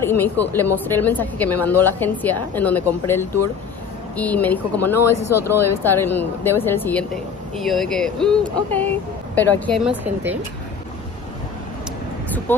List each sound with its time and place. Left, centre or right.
0.1 s a woman's voice: centre
5.2 s speech: left
5.8 s a woman's voice: centre
12.5 s a woman's voice: centre